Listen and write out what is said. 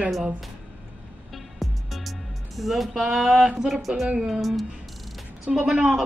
I love. Isa pa. Ang sarap talaga. Saan pa ba?